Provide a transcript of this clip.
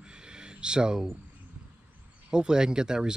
So hopefully I can get that resolved.